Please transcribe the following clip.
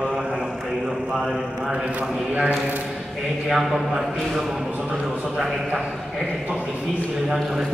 A los queridos padres, madres, familiares que han compartido con vosotros y vosotras estos difíciles años de